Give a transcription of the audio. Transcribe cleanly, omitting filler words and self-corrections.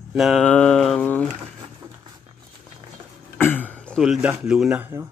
Ng Tulda Luna, no?